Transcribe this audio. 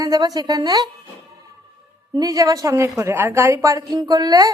যাবা সেখানে নিয়ে যাবা সঙ্গে করে। আর গাড়ি পার্কিং করলে।